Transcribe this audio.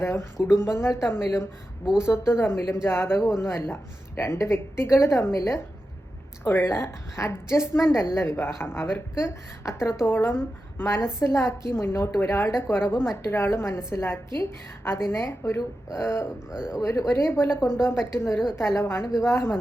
കുടുംബങ്ങൾ തമ്മിലും ഭൂസ്വത്ത് തമ്മിലും ജാതകമൊന്നുമല്ല. രണ്ട് വ്യക്തികൾ തമ്മിൽ ഉള്ള അഡ്ജസ്റ്റ്മെന്റ് അല്ല വിവാഹം. അവർക്ക് അത്രത്തോളം മനസ്സിലാക്കി മുന്നോട്ട്, ഒരാളുടെ കുറവ് മറ്റൊരാൾ മനസ്സിലാക്കി അതിനെ ഒരേപോലെ കൊണ്ടുപോകാൻ പറ്റുന്നൊരു തലമാണ് വിവാഹം.